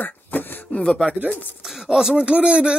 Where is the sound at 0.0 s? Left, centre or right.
Left.